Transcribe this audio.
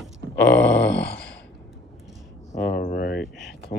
All right. Come.